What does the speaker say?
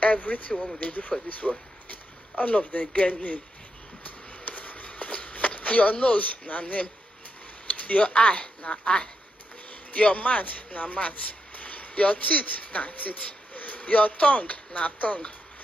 Everything wey we dey do for this world, all of them get name. Your nose na name, your eye na eye, your mouth na mouth, your teeth na teeth, your tongue na tongue.